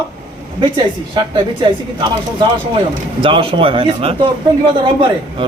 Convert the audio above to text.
বেঁচে আইছি, 7টায় বেঁচে আইছি, কিন্তু আমার যাওয়ার সময় হয় না। যাওয়ার সময় হয় না, না? তো টঙ্গী বাজার রোববারে।